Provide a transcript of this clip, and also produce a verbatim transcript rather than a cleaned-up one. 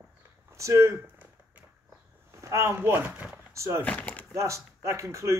two, and one. So that's that concludes.